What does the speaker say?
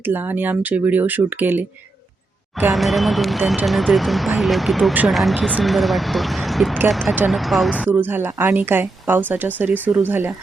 आणि आमचे video shoot केले. कॅमेऱ्यामधून त्यांच्या नजरेतून पाहिलं की तो क्षण आणखी सुंदर वाटतो. इतक्यात अचानक पाऊस सुरू झाला आणि काय, पावसाच्या सरी सुरू झाल्या.